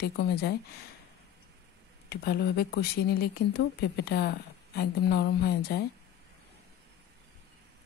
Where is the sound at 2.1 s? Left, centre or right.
Left.